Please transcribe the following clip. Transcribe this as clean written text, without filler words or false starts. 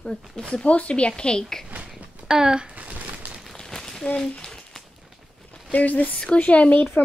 It's supposed to be a cake. Then there's this squishy I made for